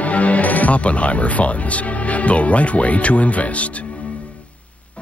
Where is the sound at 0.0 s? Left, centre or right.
Left.